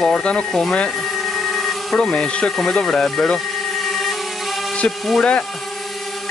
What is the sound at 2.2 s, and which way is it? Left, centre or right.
Speech, left.